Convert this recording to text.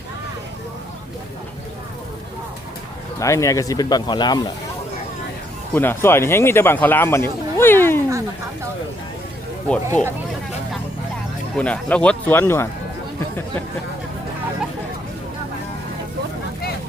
หลายเนี่ยก็สิเป็นบังข้าวหลามล่ะ คุณน่ะซอยนี่แฮงมีแต่บังข้าวหลามมันนี่อุ้ย ปวดโพ คุณน่ะแล้วหดสวนอยู่หั่น